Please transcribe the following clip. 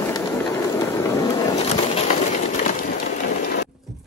(no speech)